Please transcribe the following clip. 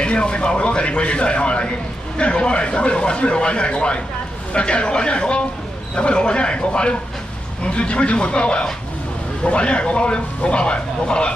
你拢免包，我家己买会使吼来。这500来，10块500，4块500，你来500，啊，这500，这500，10块500，这500了，唔是一尾钱500块哦，500这500了，500块，500块。